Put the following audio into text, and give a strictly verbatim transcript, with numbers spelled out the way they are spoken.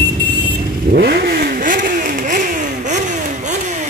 (no speech)